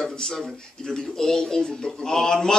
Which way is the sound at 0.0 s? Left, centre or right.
Centre.